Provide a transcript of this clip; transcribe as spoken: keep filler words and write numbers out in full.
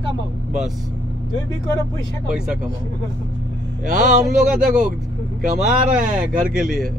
कमाओ, बस जो भी करो पैसा कमाओ। पैसा कमाओ। यहाँ हम लोग का देखो कमा रहे हैं घर के लिए।